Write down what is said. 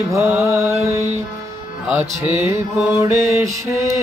ভাই আছে পড়ে সে।